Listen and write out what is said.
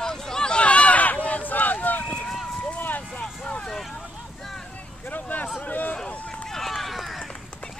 Get up there, support.